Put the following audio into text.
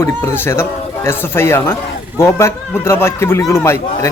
പ്രതിഷേധം. SFI ആണ് go back മുദ്രാവാക്യ വിളികളുമായി.